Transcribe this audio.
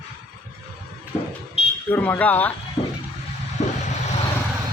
ಇವ್ರ ಮಗ.